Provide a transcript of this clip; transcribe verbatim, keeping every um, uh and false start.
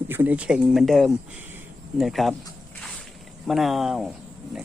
อยู่ในเข่งเหมือนเดิม นะครับ มะนาวนะ